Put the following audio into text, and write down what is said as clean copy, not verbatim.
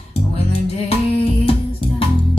When the day is done.